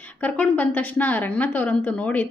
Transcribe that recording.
ಕರ್ಕೊಂಡು ಬಂದ ತಕ್ಷಣ ರಂಗನಾಥ್ ಅವರಂತೂ ನೋಡಿ.